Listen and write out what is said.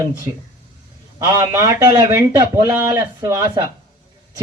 ఆ మాటల వెంట పొలాల శ్వాస.